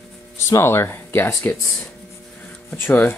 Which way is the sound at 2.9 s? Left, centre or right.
Left.